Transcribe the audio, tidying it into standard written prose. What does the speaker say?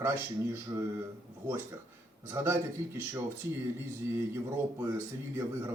Краще, ніж в гостях. Згадайте тільки, що в цій лізі Європи Севілья виграла.